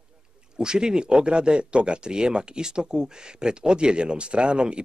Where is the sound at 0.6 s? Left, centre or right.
Right.